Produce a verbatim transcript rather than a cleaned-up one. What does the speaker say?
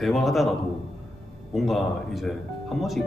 대화하다가도 뭔가 이제 한 번씩.